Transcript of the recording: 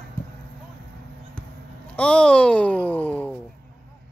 Oh!